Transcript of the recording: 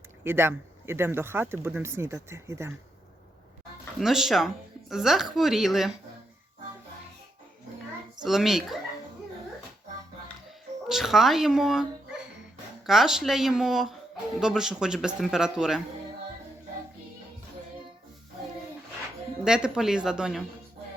Ідем, ідем до хати, будемо снідати. Ідем. Ну що, захворіли. Соломійка. Чхаємо, кашляємо. Добре, що хоч без температури. Де ти полізла, доню?